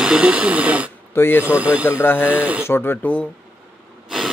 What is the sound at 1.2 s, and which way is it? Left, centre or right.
Speech, left.